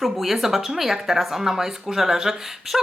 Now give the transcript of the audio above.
Próbuję, zobaczymy, jak teraz on na mojej skórze leży. Przy